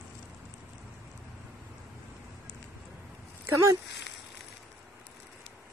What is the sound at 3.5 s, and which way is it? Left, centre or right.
Speech, right.